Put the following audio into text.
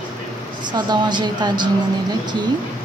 Só dar uma ajeitadinha nele aqui.